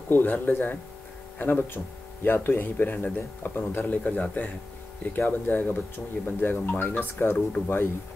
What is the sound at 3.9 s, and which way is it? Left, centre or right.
Speech, left.